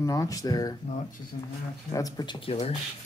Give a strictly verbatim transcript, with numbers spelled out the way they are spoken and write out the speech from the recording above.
Notch there. Notches in there too. That's particular.